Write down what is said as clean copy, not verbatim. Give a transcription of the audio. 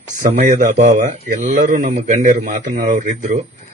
ಸಮಯದ ಅಭಾವ, ಎಲ್ಲರೂ ನಮ್ಮ ಗಣ್ಯರು ಮಾತನಾಡೋರಿದ್ರು.